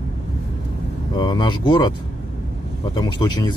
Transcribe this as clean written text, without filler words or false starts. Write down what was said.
Наш город, потому что очень